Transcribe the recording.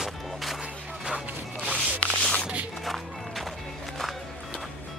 もっともっと。